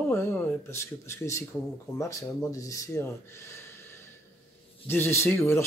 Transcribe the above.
Hein, parce que les essais qu'on marque, c'est vraiment des essais, ou alors.